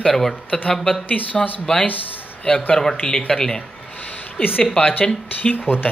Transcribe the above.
करवट तथा 32 श्वास बाईं करवट लेकर लें। इससे पाचन ठीक होता है।